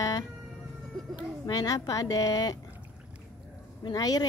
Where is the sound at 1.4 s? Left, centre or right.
Left.